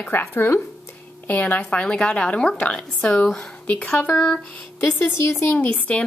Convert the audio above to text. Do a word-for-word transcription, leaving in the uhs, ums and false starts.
Craft room, and I finally got out and worked on it. So the cover, this is using the Stamp.